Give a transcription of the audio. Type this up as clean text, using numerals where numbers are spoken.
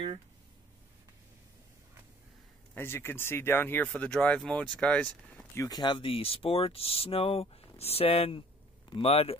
As you can see down here for the drive modes, guys, you have the sport, snow, sand, mud,